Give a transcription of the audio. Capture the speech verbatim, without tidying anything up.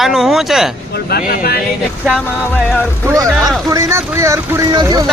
આનું શું છે? રિક્ષામાં હવે. હરખુડી ના, તું હરખુડી નથી.